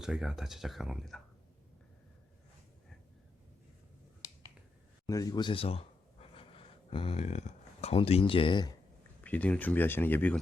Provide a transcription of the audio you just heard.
저희가 다 제작한 겁니다. 오늘 이곳에서 강원도 인제 빌딩을 준비하시는 예비군.